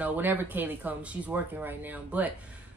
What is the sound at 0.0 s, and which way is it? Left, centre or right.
A woman's voice, centre.